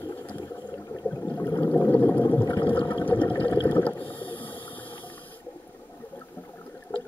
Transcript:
(no speech)